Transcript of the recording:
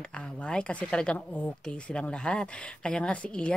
Away kasi talagang okay silang lahat. Kaya nga si Iya.